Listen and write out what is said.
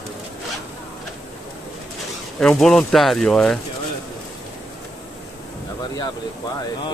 È un volontario, eh. La variabile qua è.